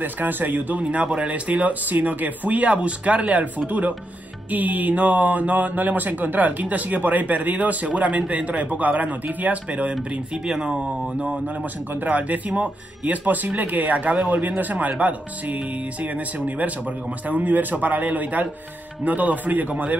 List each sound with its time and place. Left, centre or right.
0.0 s speech: right
10.3 s speech: centre
11.9 s speech: right